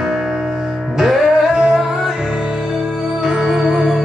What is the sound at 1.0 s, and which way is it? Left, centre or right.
Music, centre.